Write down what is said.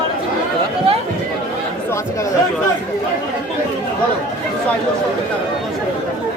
280 টাকা। বলো, 270 টাকা।